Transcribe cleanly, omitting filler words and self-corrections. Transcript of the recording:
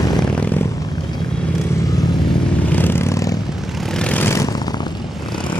(no speech)